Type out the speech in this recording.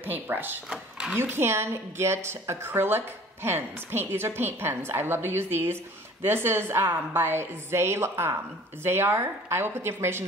Paintbrush. You can get acrylic pens. These are paint pens. I love to use these. This is by Zayar. I will put the information